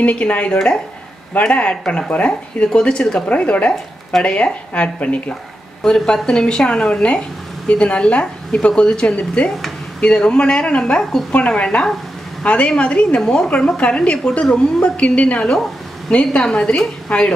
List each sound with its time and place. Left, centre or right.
0.0 s a woman's voice: left
5.9 s a woman's voice: centre
11.3 s speech: left
13.2 s a woman's voice: centre
13.6 s a woman's voice: centre